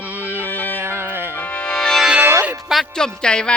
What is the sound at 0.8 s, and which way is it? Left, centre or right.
Music, right.